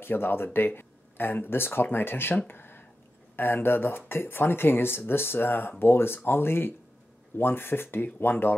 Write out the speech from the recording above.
the other day, and this caught my attention. And the funny thing is, this bowl is only $1.50, $1.